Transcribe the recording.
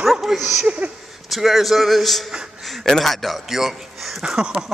Oh shit. 2 Arizonas and a hot dog. You want me?